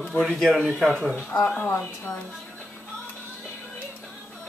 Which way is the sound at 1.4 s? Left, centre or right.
Centre.